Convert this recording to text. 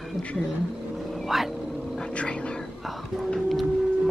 A trailer. What? A trailer. Oh.